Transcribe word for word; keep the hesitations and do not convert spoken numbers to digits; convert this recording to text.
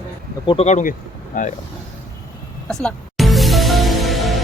Photo काढून घे. कसला?